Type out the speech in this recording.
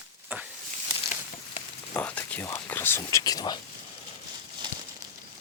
О, такі о, красунчики два.